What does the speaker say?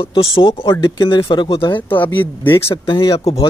तो सोक और डिप के अंदर ये फ़र्क होता है। तो आप ये देख सकते हैं, ये आपको बहुत।